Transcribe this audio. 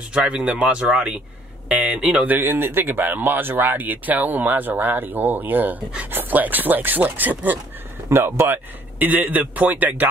Driving the Maserati, and, you know, think about it, Maserati, oh, Maserati, oh, yeah, flex, flex, flex. No, but the point that got